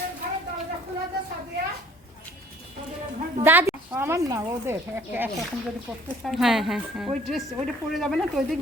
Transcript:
দাদি। আমার না, ওদের একরকম যদি পড়তে চায়। হ্যাঁ হ্যাঁ হ্যাঁ। ওই ড্রেস ওইটা পরে যাবে না তো ওই দিক।